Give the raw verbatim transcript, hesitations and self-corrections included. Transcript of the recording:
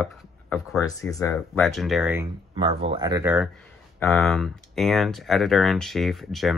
Of course, he's a legendary Marvel editor, um, and editor-in-chief Jim.